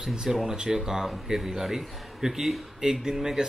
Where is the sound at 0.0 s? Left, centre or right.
Centre.